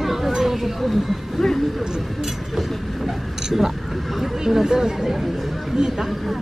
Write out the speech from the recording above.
ほら、見えた？